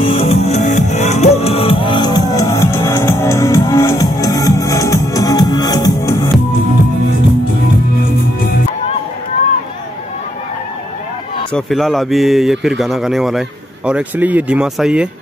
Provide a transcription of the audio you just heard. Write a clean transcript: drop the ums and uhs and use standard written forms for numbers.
सो फिलहाल अभी ये फिर गाना गाने वाला है और एक्चुअली ये दिमासा ही है।